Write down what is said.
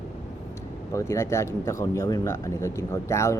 ปกติน่าจะกินแต่ข้าวเหนียวพี่น้องเนาะ อันนี้ก็กินข้าวเจ้า